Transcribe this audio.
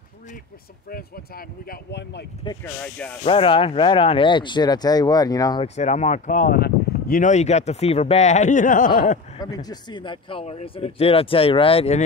Creek with some friends one time, and we got one like picker, I guess. Right on, right on. Hey, shit, I tell you what, you know, like I said, I'm on call, and you know you got the fever bad, you know. Oh, I mean, just seeing that color, isn't it? Dude, I tell you, right? And